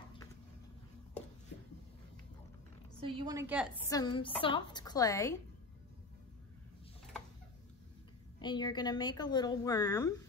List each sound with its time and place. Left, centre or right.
3.0 s a woman's voice: centre
3.9 s a woman's voice: centre
8.4 s a woman's voice: centre